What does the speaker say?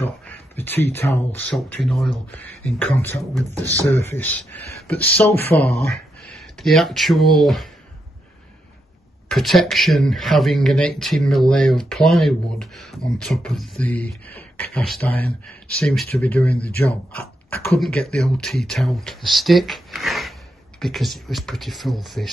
Got the tea towel soaked in oil in contact with the surface. But so far, the actual protection, having an 18mm layer of plywood on top of the cast iron, seems to be doing the job. I couldn't get the old tea towel to stick because it was pretty filthy.